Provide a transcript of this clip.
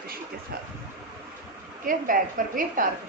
के साथ। के बैक पर भी तारकशी।